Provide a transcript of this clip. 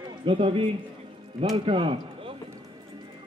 Gotowi? Walka!